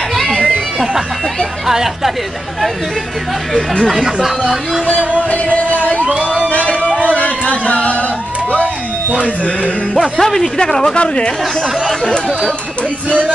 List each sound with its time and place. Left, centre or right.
3.5 s speech: centre
3.9 s speech: centre
6.0 s a sound: right
7.2 s speech: left
9.9 s a man's voice: centre
10.7 s speech: left
11.0 s speech: left